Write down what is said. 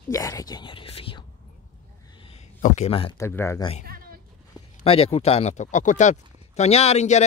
Gyere, gyönyörű fiú. Oké, mehettek, drágáim. Megyek utánatok. Akkor te a nyárin gyere.